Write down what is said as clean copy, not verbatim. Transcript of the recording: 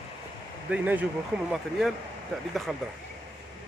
بدينا نجيب لكم ال matériel تاع اللي دخل دراهم.